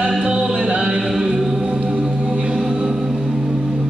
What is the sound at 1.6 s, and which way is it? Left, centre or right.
Music, right.